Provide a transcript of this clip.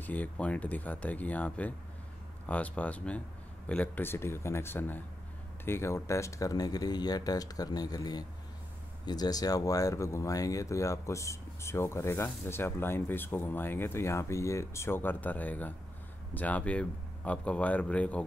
एक पॉइंट दिखाता है कि यहाँ पे आसपास में इलेक्ट्रिसिटी का कनेक्शन है, ठीक है। और टेस्ट करने के लिए, यह टेस्ट करने के लिए ये जैसे आप वायर पे घुमाएंगे तो ये आपको शो करेगा, जैसे आप लाइन पे इसको घुमाएंगे तो यहाँ पे ये शो करता रहेगा। जहाँ पे आपका वायर ब्रेक हो।